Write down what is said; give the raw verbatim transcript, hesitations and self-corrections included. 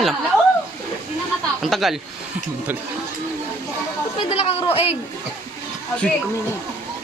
Lang. Ang tagal. Ang tagal. Ba't may dala kang raw egg?